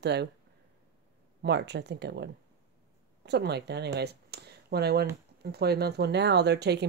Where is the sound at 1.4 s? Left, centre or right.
Right.